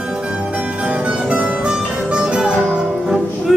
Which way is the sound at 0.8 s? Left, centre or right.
Right.